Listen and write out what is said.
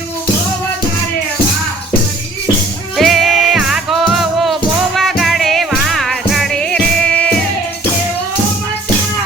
ઊભો વગાડે વાંસળી રે. હે આગો ઊભો વગાડે વાંસળી રે. કેવો.